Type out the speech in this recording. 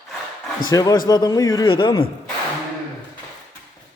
İşe başladın mı yürüyor değil mi? Aynen öyle.